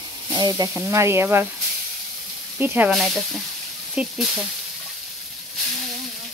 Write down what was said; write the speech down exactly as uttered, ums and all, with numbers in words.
এই দেখেন মারি আবার পিঠা বানাইতেছে, সিট পিঠা।